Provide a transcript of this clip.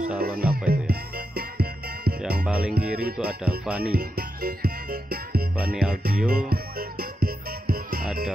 Salon apa itu ya? Yang paling kiri itu ada Fani Audio, ada.